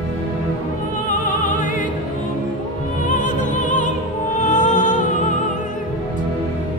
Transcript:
By the mother.